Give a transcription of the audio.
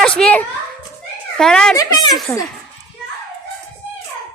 1, Fener 0.